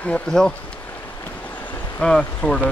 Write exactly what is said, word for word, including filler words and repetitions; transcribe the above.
Me up the hill? Uh, sorta.